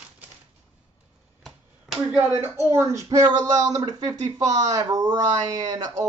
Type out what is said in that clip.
We've got an orange parallel, number to 55, Ryan